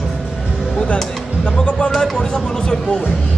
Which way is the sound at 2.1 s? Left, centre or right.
Centre.